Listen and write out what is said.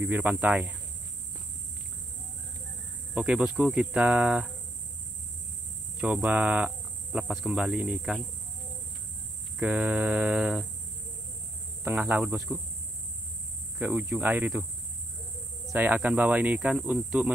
Bibir pantai. Oke bosku, kita coba lepas kembali ini ikan ke tengah laut bosku, ke ujung air itu. Saya akan bawa ini ikan untuk.